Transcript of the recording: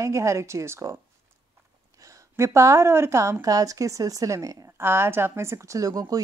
हर एक चीज़ को। व्यापार और कामकाज के सिलसिले में आज आप में से कुछ लोगों को।